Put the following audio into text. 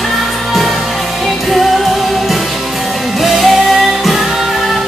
Times were good, and when I